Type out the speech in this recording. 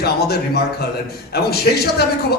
আমাদের রিমার্ক হারলেন। এবং সেই সাথে আমি খুব